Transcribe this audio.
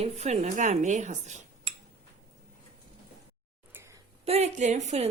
Fırına vermeye hazır. Böreklerin fırında.